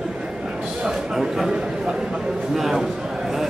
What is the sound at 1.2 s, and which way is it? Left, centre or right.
A man's voice, centre.